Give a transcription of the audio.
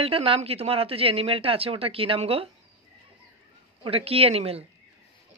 অ্যানিমেলটার নাম কি? তোমার হাতে যে অ্যানিমেলটা আছে ওটা কি নাম গো? ওটা কি অ্যানিমেল?